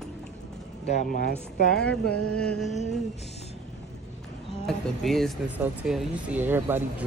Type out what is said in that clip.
Got my Starbucks. At the business hotel, you see everybody.